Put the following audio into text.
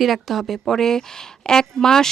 রাখতে হবে। পরে ১ মাস।